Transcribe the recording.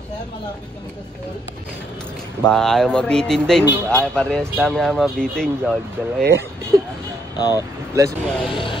Baka ayaw mabitin din. Ay, parehas namin ayaw mabitin. Solid talaga eh. Oh, let's.